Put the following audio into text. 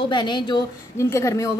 वो बहनें जो जिनके घर में ओवन।